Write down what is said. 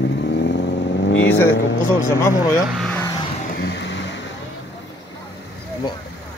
Y se descompuso el semáforo ya. No.